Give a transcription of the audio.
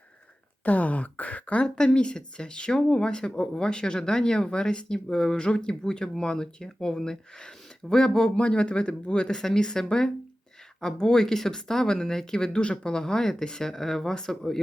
Так, карта місяця. Чому ваші ожидання в вересні, в жовтні будуть обмануті, овни? Ви або обманювати будете самі себе, або якісь обставини, на які ви дуже полагаєтеся, вас.